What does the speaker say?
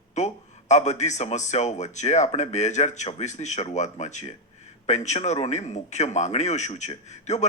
તો આ બધી સમસ્યાઓ વચ્ચે આપણે 2026ની શરૂઆતમાં છીએ. પેન્શનરોની મુખ્ય માંગણીઓ શું છે? તેઓ?